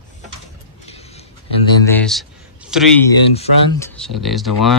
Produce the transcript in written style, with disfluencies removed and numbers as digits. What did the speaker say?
And then there's three in front. So there's the one.